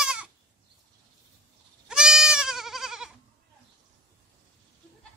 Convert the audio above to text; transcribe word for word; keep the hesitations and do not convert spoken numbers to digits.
(no speech)